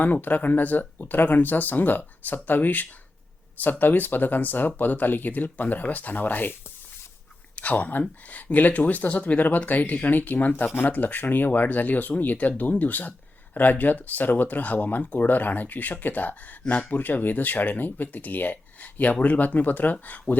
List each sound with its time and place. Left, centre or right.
0.0 s speech: left
7.5 s speech: left